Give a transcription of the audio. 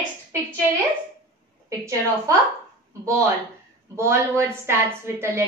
Next picture is picture of a ball. Ball word starts with the letter.